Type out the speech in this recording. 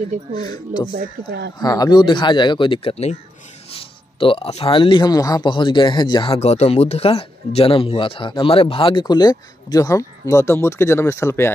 देखो तो बैठ के हाँ, अभी वो दिखाया जाएगा, कोई दिक्कत नहीं। तो फाइनली हम वहाँ पहुँच गए हैं जहाँ गौतम बुद्ध का जन्म हुआ था। हमारे भाग्य खुले जो हम गौतम बुद्ध के जन्म स्थल पे आए।